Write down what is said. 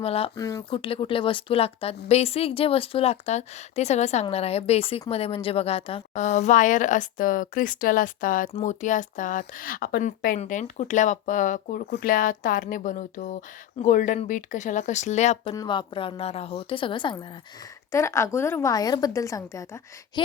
मला कुठले कुठले वस्तू लागतात, बेसिक जे वस्तू लागतात ते सगळं सांगणार आहे. बेसिकमध्ये म्हणजे बघा आता वायर असतं, क्रिस्टल असतात, मोती असतात, आपण पेंडंट कुठल्या तारने बनवतो, गोल्डन बीट कशाला कसले आपण वापरणार आहोत, ते सगळं सांगणार आहे. तर अगोदर वायरबद्दल सांगते आता. हे.